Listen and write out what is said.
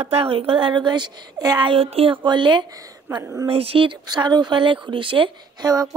এটা হৈ গ'ল। আৰু গাইজ, এই আয়তীসকলে মেজিৰ চাৰিওফালে ঘূৰিছে সেৱা।